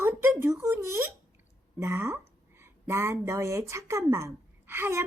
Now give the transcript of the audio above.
넌 또 누구니? 나? 난 너의 착한 마음, 하얀